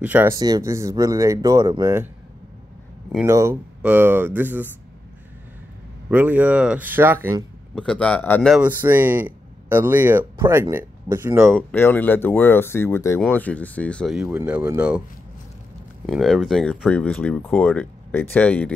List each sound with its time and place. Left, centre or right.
0.0 s speech: centre
3.3 s speech: centre
6.0 s speech: centre
7.7 s speech: centre
11.5 s speech: centre
16.1 s speech: centre